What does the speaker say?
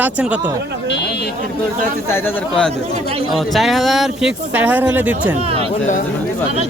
চাচ্ছেন কত? বিক্রি করতে হচ্ছে 4000 কয়া দিচ্ছে। ও, 4000 ফিক্স, 4000 হলে দিচ্ছেন।